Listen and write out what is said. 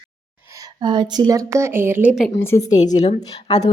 ചിലർക്ക് early pregnancy സ്റ്റേജിലും അതുപോലെ.